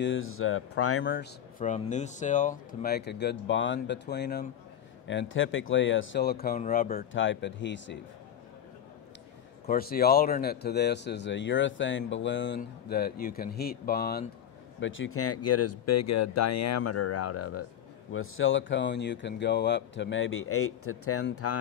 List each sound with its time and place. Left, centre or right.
0.0 s speech: left
9.7 s speech: left